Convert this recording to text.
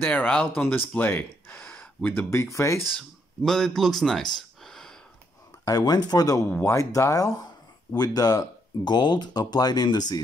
They're out on display with the big face, but it looks nice. I went for the white dial with the gold applied indices.